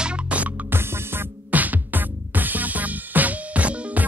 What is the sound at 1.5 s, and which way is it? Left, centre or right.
Music, right.